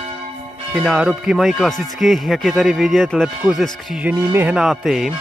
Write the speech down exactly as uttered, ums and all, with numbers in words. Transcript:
Ty náhrobky mají klasicky, jak je tady vidět, lebku se skříženými hnáty.